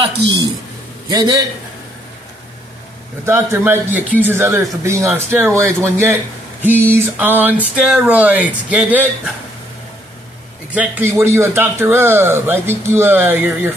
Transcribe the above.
Get it? Dr. Mykee accuses others for being on steroids when yet he's on steroids. Get it? Exactly what are you a doctor of? I think you're